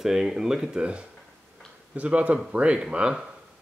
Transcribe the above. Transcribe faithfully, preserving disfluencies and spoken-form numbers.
Thing, and look at this. It's about to break, ma.